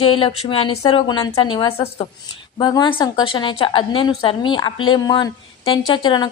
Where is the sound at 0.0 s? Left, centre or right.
Left.